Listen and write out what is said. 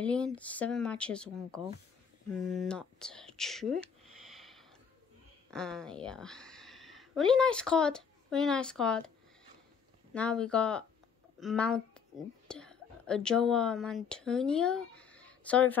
Million, 7 matches, 1 goal. Not true. Yeah. Really nice card. Really nice card. Now we got Mount Joa Mantonio. Sorry if